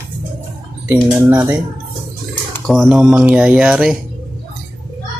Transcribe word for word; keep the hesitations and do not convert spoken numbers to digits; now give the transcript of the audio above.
Tingnan natin kung ano mangyayari.